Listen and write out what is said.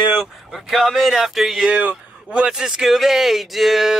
We're coming after you. What's a Scooby-Doo?